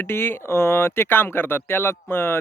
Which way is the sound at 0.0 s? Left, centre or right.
Left.